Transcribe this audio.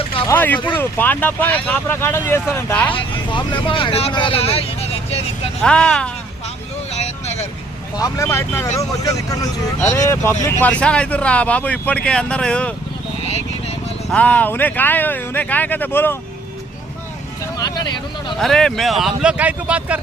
ఇప్పుడు పాండప్ప కాపరా కాడలు చేస్తారంట. ఫామ్లేమో ఫామ్లేమో హయత్ నగర్, వచ్చేది ఇక్కడ నుంచి. అరే, పబ్లిక్ పరిశాన్ అవుతుర్రా బాబు ఇప్పటికే అందరూ. उन्हें काय कहते बोलो. अरे, मैं हम लोग काय को बात कर.